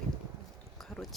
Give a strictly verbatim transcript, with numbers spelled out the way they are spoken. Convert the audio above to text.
가로치.